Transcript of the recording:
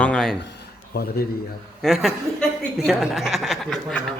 น้องอะไร พอที่ดีครับ ที่คนนะ